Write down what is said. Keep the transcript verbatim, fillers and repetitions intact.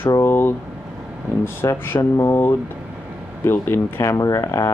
Control, Inception mode, built-in camera app.